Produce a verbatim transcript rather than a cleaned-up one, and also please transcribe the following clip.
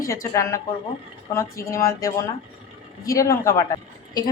এঁচোড় রান্না করব, কোনো চিংড়ি মাছ দেবো না, জিরে লঙ্কা বাটা। এখানে।